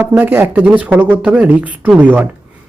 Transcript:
আপনাকে একটা জিনিস ফলো করতে হবে, risk to reward.